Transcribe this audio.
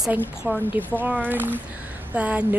Saint Paul de Vence. Và nửa.